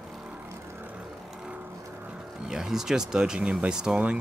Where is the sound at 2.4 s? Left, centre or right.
Centre.